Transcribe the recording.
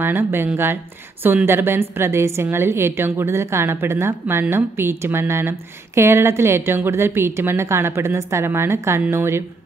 ബംഗാൾ. സുന്ദർബൻസ് പ്രദേശങ്ങളിൽ ഏറ്റവും കൂടുതൽ കാണപ്പെടുന്ന മണ്ണും പീറ്റ് മണ്ണാണ്. കേരളത്തിൽ ഏറ്റവും കൂടുതൽ പീറ്റ് മണ്ണ് കാണപ്പെടുന്ന സ്ഥലമാണ് കണ്ണൂർ.